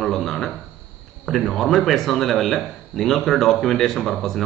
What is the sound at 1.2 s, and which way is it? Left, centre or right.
Speech, centre.